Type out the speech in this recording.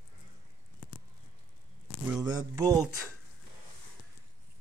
Will that bolt?